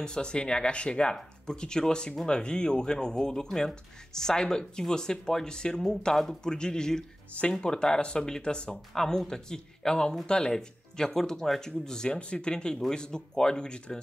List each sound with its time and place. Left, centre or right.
0.0 s speech: centre